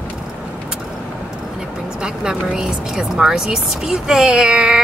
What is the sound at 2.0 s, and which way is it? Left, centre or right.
Speech, centre.